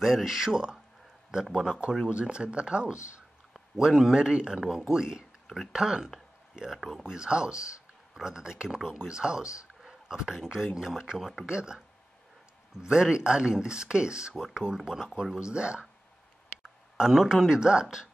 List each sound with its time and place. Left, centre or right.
0.0 s speech: centre
2.0 s speech: centre
12.8 s speech: centre
16.9 s speech: centre